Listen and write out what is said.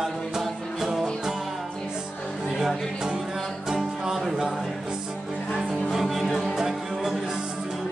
The light from your eyes. You gotta clean out the cauterize. You need to let go of your stupid.